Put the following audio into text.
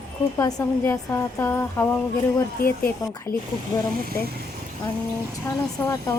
खूप असं म्हणजे असं आता हवा वगैरे वरती येते, पण खाली खूप गरम होते आणि छान असं वातावरण.